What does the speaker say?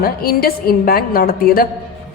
Indus ഇൻഡ് bank നടത്തിയത്.